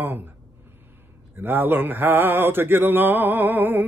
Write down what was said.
And I learned how to get along.